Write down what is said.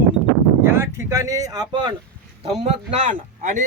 या ठिकाणी आपण धम्मज्ञान आणि